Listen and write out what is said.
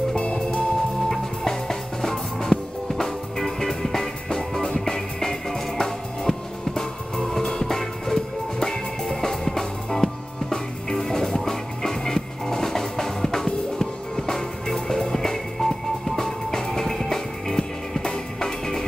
(no speech)